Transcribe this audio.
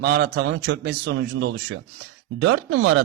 Mağara tavanın çökmesi sonucunda oluşuyor. 4 numara.